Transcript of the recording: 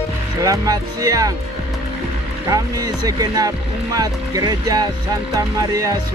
Selamat siang. Kami segenap umat Gereja Santa Maria.